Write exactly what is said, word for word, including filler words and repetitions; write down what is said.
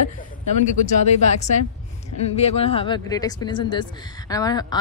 नमन के कुछ ज़्यादा ही बैग्स हैं। We are gonna have a great experience in this and हमारे।